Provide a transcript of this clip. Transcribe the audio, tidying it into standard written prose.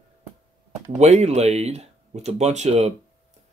Waylaid with a bunch of